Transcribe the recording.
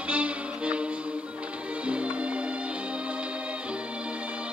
(no speech)